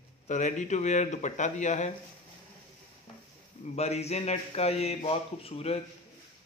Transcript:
Ready to where दुपट्टा दिया है। Bareeze net का ये बहुत खूबसूरत।